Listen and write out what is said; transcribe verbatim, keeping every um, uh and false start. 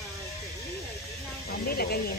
Không biết là cây gì.